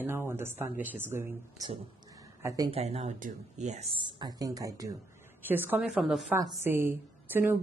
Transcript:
Now understand where she's going to. I think I now do. Yes, I think I do. She's coming from the fact, say, Tinubu.